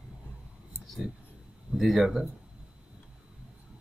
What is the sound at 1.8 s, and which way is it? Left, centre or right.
Speech, centre.